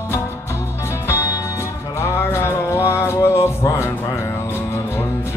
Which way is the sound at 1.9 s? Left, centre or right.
Left.